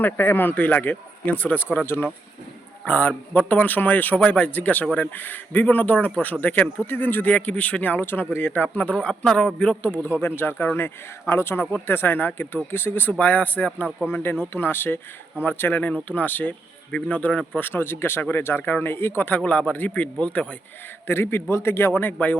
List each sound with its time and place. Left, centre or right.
0.0 s a man's voice: left
9.9 s speech: left
14.1 s speech: left
17.6 s speech: left
19.5 s speech: left
21.1 s a man's voice: left